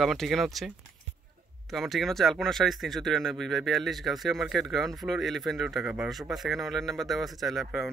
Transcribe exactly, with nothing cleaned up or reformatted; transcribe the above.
আমার ঠিকানা হচ্ছে তো আমার ঠিকানা হচ্ছে আলপনা শাড়িজ, তিনশো তিরানব্বই বাই বিয়াল্লিশ, Gausia market, ground floor, Elephant Road, Dhaka বারোশো পাঁচ। এখানে অনলাইন নাম্বার দেওয়া আছে, চাইলে আপনারা।